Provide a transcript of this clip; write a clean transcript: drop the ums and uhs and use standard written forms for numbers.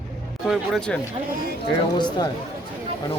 হয়ে পড়েছেন এই অবস্থায় মানে।